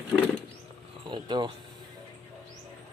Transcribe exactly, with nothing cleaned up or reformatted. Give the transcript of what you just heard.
Ito.